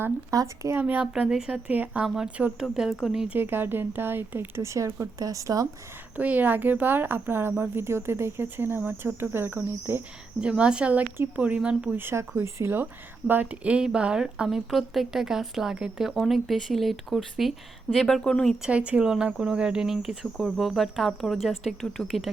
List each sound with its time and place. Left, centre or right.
0.3 s speech: right
0.8 s a woman's voice: right
1.3 s a woman's voice: centre
2.6 s speech: centre
3.3 s speech: right
5.2 s speech: right
6.1 s speech: right
10.4 s a woman's voice: centre
11.9 s speech: right
12.8 s speech: right; by 14.6 s centre
14.7 s a woman's voice: centre
18.7 s speech: centre